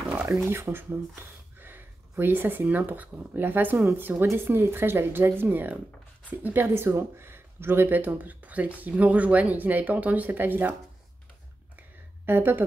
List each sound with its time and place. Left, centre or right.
0.3 s speech: right
12.3 s speech: right